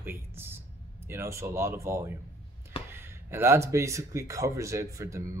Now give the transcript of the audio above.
Weights, you know, so a lot of volume. And that basically covers it for the